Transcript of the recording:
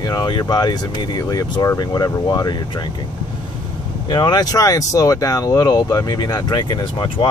Your body's immediately absorbing whatever water you're drinking. And I try and slow it down a little by maybe not drinking as much water.